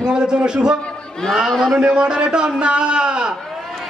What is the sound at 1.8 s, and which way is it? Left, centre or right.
A man's voice, right.